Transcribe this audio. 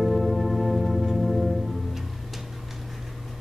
(no speech)